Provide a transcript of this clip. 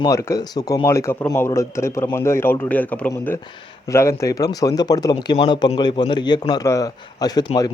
இருக்குது. ஸோ கோமாளிக்கு அப்புறம் அவரோட திரைப்படம் வந்து ஆல்ரெடி, அதுக்கப்புறம் வந்து டிராகன் திரைப்படம். ஸோ இந்த படத்தில் முக்கியமான பங்களிப்பு வந்து இயக்குனர் அஸ்வத் மாரி.